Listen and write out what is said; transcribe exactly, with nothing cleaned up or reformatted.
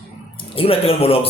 Iku lek cuman bolong.